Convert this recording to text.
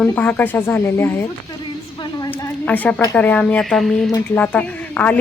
पहा कशा झालेल्या आहेत. अशा प्रकारे आम्ही आता, मी म्हटलं आता आली.